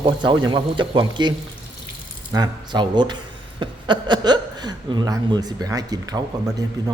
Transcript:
บ่เซา ยังว่าฮู้จักความเก่ง นั่น เซาโลด ล้างมือสิไปหากินข้าวก่อนบัดนี้พี่น้อง